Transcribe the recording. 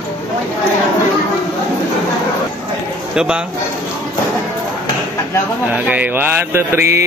Ito bang? Okay, 1, 2, 3.